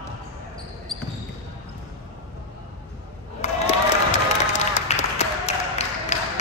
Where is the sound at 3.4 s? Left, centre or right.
Left.